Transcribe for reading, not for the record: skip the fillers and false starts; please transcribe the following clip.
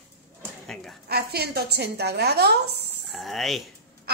Venga. A 180 grados. Ahí.